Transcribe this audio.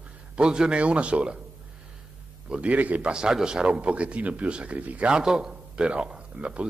Posizione è una sola. Vuol dire che il passaggio sarà un pochettino più sacrificato, però la posizione.